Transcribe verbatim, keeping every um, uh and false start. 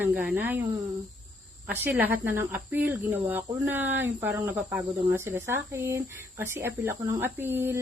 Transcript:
Ng gana, yung kasi lahat na ng appeal, ginawa ko na, yung parang napapagod na nga sila sa akin, kasi appeal ako ng appeal.